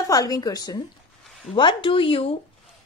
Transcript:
Following question, what do you